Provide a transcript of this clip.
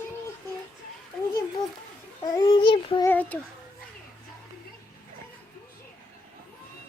엄지 보여줘.